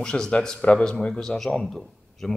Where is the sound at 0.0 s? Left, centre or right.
Centre.